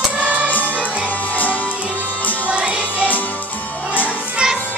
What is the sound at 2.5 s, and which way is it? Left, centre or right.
Music, right.